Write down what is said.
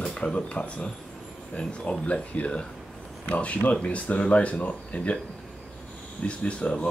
Her private parts, and it's all black here. Now she not been sterilized, and yet this.